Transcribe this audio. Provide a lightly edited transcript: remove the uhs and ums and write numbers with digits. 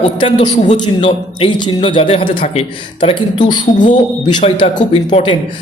অত্যন্ত শুভ চিহ্ন। এই চিহ্ন যাদের হাতে থাকে তারা কিন্তু শুভ বিষয়টা খুব ইম্পর্টেন্ট।